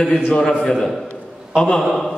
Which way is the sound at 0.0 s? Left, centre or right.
Centre.